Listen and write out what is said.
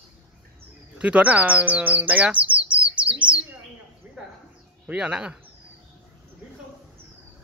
Thi Tuấn là đây á? Vĩ Đà Nẵng à?